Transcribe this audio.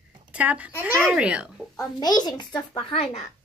Tap Mario. Amazing stuff behind that.